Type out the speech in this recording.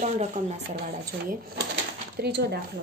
ત્રણ રકમના સરવાળા જોઈએ. ત્રીજો દાખલો.